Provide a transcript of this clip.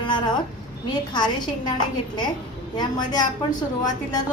करणार आहोत. मी खारे शेंगदाणे घेतले. यामध्ये आपण सुरुवातीला जो